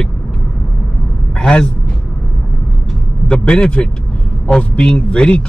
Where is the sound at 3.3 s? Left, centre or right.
Centre.